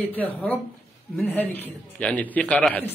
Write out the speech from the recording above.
تهرب من هذه الكذب. يعني الثقة راحت.